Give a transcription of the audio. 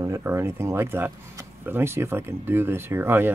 it or anything like that. But let me see if I can do this here. Oh yeah.